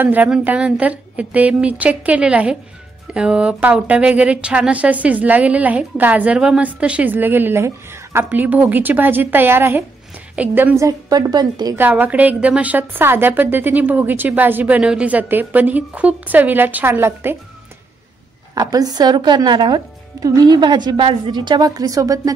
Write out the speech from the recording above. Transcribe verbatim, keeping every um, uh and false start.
पंधरा मिनिटानंतर इथे मी चेक केलेलं आहे, पावटा वगैरे छान असा शिजला गेलेला आहे, गाजर व मस्त शिजलं गेलेलं आहे. आपली भोगीची भाजी तयार आहे. एकदम झटपट बनते. गावाकडे एकदम अशा साध्या पद्धतीने भोगीची भाजी बनवली जाते, पण ही खूप चवीला छान लागते. आपण सर्व करणार आहोत. तुम्ही ही भाजी बाजरीच्या भाकरीसोबत.